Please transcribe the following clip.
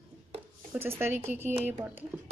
कुछ इस तरीके की है ये बॉटल।